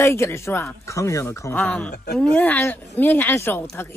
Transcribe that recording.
带劲是吧？扛下了，扛啊，明显明显瘦，他。